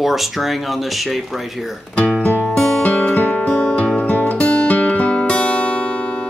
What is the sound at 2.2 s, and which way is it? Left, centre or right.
Music, left.